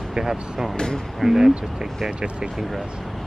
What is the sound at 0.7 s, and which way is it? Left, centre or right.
Speech, left.